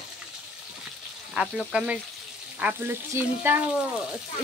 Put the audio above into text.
आप लोग कमेंट, आप लोग चिंता हो।